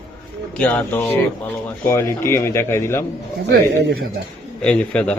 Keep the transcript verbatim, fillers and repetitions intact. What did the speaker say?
কি আদর ভালোবাসা। কোয়ালিটি আমি দেখাই দিলাম। এই যে ফেদার। এই যে ফেদার।